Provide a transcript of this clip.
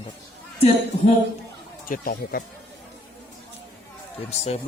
7-6 7-6ครับ เกมเสิร์ฟ